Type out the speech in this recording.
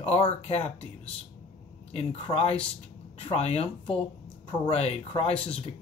Are captives in Christ's triumphal parade, Christ's